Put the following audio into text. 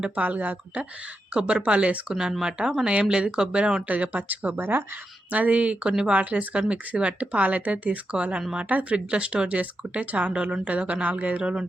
పాలు కాకుండా కొబ్బరి పాలు వేసుకున్నాను అనమాట. మనం ఏం లేదు, కొబ్బరి ఉంటుంది కదా, పచ్చి కొబ్బరి, అది కొన్ని వాటర్ వేసుకొని మిక్సీ పట్టి పాలైతే తీసుకోవాలన్నమాట. ఫ్రిడ్జ్లో స్టోర్ చేసుకుంటే చాలా రోజులు ఉంటుంది, ఒక 4-5 రోజులు.